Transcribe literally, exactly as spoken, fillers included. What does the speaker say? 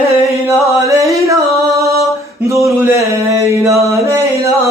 Leyla Leyla, dur Leyla Leyla.